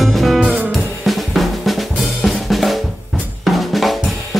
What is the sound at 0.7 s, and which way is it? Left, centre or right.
Drum kit, centre.